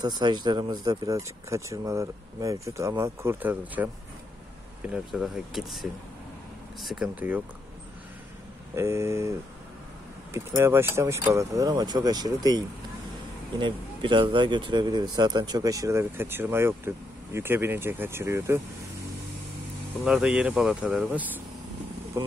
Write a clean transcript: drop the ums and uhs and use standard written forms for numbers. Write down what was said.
Saclarımızda birazcık kaçırmalar mevcut ama kurtaracağım. Bir nebze daha gitsin. Sıkıntı yok. Bitmeye başlamış balatalar ama çok aşırı değil. Yine biraz daha götürebiliriz. Zaten çok aşırı da bir kaçırma yoktu. Yüke binince kaçırıyordu. Bunlar da yeni balatalarımız.